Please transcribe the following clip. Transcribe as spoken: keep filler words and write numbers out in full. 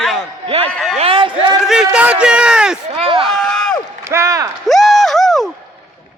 Jest, jest! Jest! Tak jest! Tak! Tak! Woohoo!